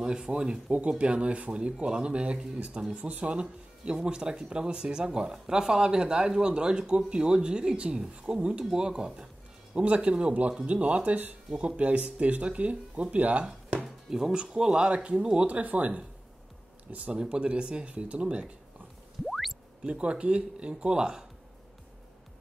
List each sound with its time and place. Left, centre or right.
0.0 s speech: centre
9.8 s speech: right
13.8 s speech: centre; by 16.0 s right
17.1 s speech: centre
19.2 s music: centre
19.8 s speech: right